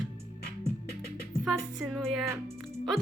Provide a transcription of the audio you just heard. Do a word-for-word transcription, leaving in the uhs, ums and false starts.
Fascynuje.